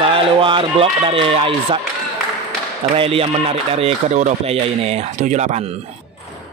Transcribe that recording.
Keluar blok dari Aizat. Rally yang menarik dari kedua player ini. 7-8.